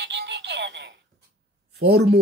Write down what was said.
Formuła.